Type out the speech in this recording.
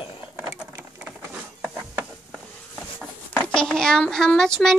Okay, how much money?